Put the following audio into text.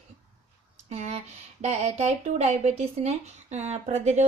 Type 2 ഡയബറ്റീസിനെ.